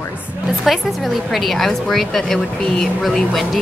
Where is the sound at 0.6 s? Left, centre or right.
Centre.